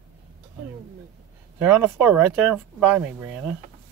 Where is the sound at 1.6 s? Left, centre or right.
Centre.